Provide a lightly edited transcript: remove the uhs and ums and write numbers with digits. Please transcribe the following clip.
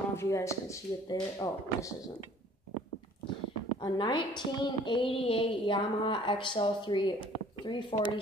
Don't know if you guys can see it there. Oh, this isn't. A 1988 Yamaha XL3 340